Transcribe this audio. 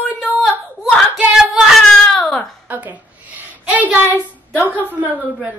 Noah, walk and roll. Okay. Hey guys, don't come for my little brother.